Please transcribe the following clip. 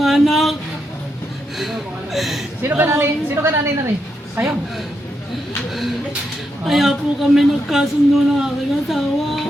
Anak. Sino ka nanay? Sino ka nanay na rin? Kayo? Kaya po kami nagkasundo ng aking asawa.